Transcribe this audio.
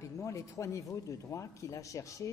Rapidement les trois niveaux de droit qu'il a cherché.